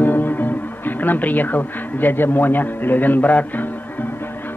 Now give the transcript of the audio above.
К нам приехал дядя Моня, Левин брат.